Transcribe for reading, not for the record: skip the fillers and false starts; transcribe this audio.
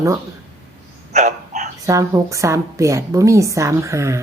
เนาะ ครับ 36 38บ่มี35